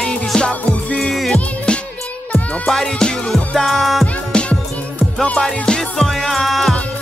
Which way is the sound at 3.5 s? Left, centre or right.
Centre.